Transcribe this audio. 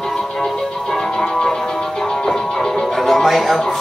And I might have